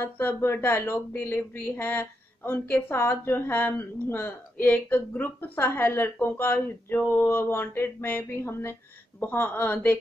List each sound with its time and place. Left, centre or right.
0.0 s a woman's voice: left